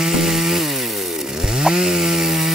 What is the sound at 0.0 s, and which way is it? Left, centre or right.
Chainsaw, centre.